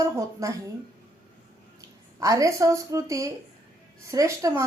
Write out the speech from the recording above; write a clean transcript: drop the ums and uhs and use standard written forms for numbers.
होत नाही. आर्य संस्कृती श्रेष्ठ.